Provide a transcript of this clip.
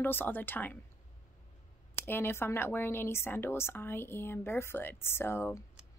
All the time. And if I'm not wearing any sandals, I am barefoot. So.